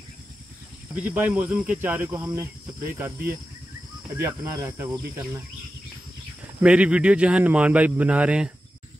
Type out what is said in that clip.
अभी जी भाई मौसम के चारे को हमने स्प्रे कर दी है, अभी अपना रहता है वो भी करना है। मेरी वीडियो जो है नुमान भाई बना रहे हैं।